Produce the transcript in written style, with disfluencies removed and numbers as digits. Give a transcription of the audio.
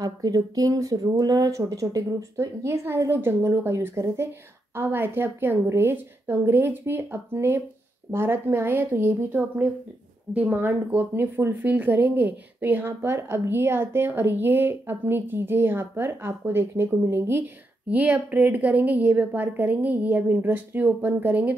आपके जो Kings, ruler, छोटे छोटे ग्रुप्स, तो ये सारे लोग जंगलों का यूज़ कर रहे थे। अब आए थे आपके अंग्रेज, तो अंग्रेज भी अपने भारत में आए हैं तो ये भी तो अपने डिमांड को अपनी फुलफिल करेंगे। तो यहाँ पर अब ये आते हैं और ये अपनी चीज़ें यहाँ पर आपको देखने को मिलेंगी। ये अब ट्रेड करेंगे, ये व्यापार करेंगे, ये अब इंडस्ट्री ओपन करेंगे।